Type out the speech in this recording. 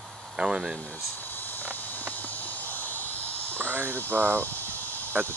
Elenin is right about at the